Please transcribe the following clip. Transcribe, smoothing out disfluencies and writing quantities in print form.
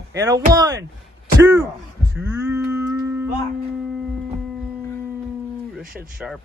And a 1, 2, 2. Fuck. This shit's sharp.